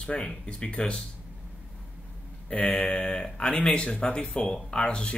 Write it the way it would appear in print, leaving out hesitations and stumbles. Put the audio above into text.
Explain. It's because animations by default are associated.